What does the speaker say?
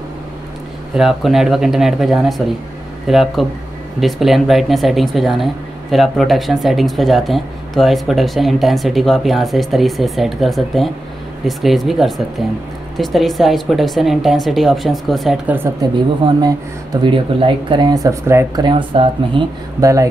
फिर आपको network internet पे जाना है, सॉरी, फिर आपको display and brightness settings पे जाना है। फिर आप प्रोटेक्शन सेटिंग्स पे जाते हैं तो ice protection intensity को आप यहाँ से इस तरीके से सेट कर सकते हैं, डिस्क्रीज भी कर सकते हैं। तो इस तरीके से ice protection intensity options को सेट कर सकते हैं वीवो फ़ोन में। तो वीडियो को लाइक करें, सब्सक्राइब करें और साथ में ही बेल आइकन।